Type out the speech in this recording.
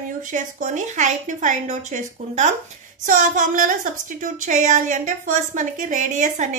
Use చేసుకొని హైట్ని find out చేసుకుంటాం. So ఆ ఫార్ములాలో సబ్స్టిట్యూట్ చేయాలి అంటే ఫస్ట్ మనకి రేడియస్ అనేది.